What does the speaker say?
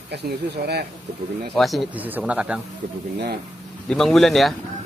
Kas nyusu sore gebukna. Oh, sih disusukna kadang. Gebukna. 5 bulan ya.